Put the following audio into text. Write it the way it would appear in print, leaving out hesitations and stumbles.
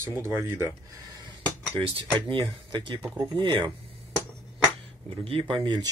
Всему два вида. То есть одни такие покрупнее, другие помельче.